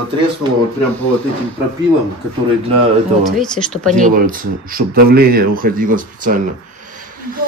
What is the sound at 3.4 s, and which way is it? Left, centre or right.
Speech, centre.